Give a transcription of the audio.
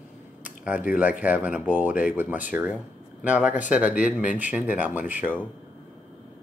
I do like having a boiled egg with my cereal. Now, like I said, I did mention that I'm going to show.